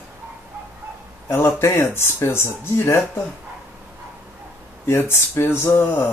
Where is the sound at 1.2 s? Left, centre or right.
Left.